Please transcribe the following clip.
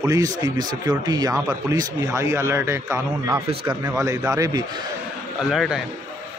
Police की भी security, यहाँ पर पुलिस भी हाई अलर्ट है, कानून नाफिज करने वाले इदारे भी अलर्ट हैं।